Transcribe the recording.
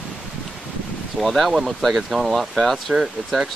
So while that one looks like it's going a lot faster, it's actually